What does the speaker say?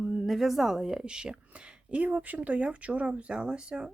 Не в'язала я ще. І, в общем-то, я вчора взялася.